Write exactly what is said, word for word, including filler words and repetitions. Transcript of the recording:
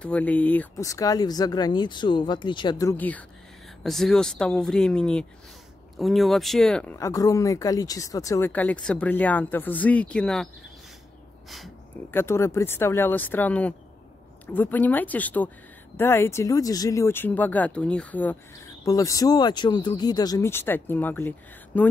Их пускали в заграницу, в отличие от других звезд того времени. У нее вообще огромное количество, целая коллекция бриллиантов. Зыкина, которая представляла страну. Вы понимаете, что да, эти люди жили очень богато. У них было все, о чем другие даже мечтать не могли. Но